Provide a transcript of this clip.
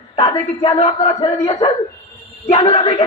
তাদেরকে কেন আপনারা ছেড়ে দিয়েছেন? কেন তাদেরকে?